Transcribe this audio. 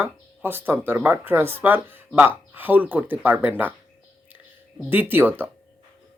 হস্তান্তর বা ট্রান্সফার বা হাউল করতে পারবেন না। দ্বিতীয়ত,